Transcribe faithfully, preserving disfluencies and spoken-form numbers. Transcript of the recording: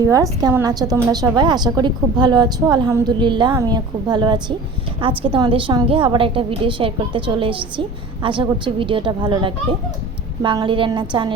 Viewers, কেমন আছো তোমরা সবাই? আশা করি খুব ভালো আছো। আলহামদুলিল্লাহ, আমিও খুব ভালো আছি। আজকে তোমাদের সঙ্গে আবার একটা ভিডিও শেয়ার করতে চলে এসেছি। আশা করছি ভিডিওটা ভালো লাগবে। বাঙালি রান্না চ্যানেল।